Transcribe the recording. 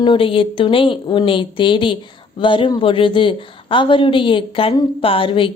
உன்னுடைய துணை உன்னை தேடி வரும் பொழுது அவருடைய கண் பார்வை.